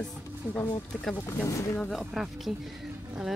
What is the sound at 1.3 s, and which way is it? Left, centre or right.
Speech, left.